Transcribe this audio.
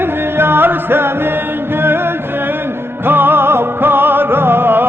Yar senin gözün kapkara.